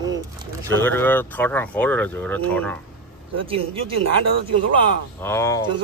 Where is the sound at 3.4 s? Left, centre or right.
Centre.